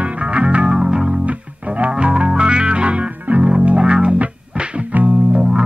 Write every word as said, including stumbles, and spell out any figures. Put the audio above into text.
(no speech)